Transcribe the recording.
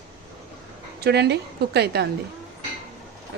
చూడండి, కుక్ అవుతుంది.